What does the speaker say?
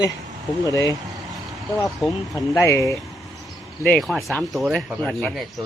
ผมก็เลย แต่ว่าผมผันได้เลขฮอดสามตัวเลยงวดนี้ ฝันได้ตัว